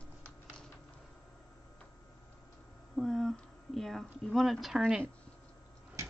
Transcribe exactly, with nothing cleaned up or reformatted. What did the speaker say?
Well, yeah, you wanna turn it.